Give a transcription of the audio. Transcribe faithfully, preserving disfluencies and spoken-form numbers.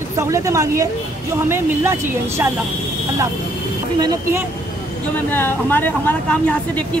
सहूलतें मांगी है जो हमें मिलना चाहिए इंशाअल्लाह। अल्लाह काफ़ी मेहनत की है जो मैं हमारे हमारा काम यहाँ से देखती।